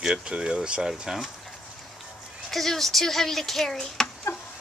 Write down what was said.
Get to the other side of town? Because it was too heavy to carry.